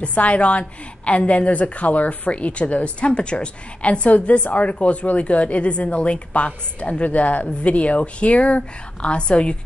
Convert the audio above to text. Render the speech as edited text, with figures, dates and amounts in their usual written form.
Decide on, and then there's a color for each of those temperatures. And so this article is really good. It is in the link box under the video here, so you can